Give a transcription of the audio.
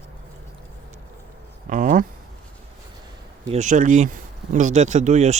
O. Jeżeli zdecydujesz